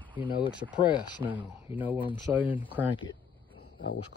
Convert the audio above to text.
You know, it's a press now. You know what I'm saying? Crank it. I was